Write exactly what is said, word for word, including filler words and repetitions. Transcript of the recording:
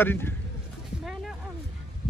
Maaloo.